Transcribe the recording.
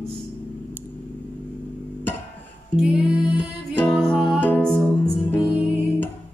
Give your heart and soul to me.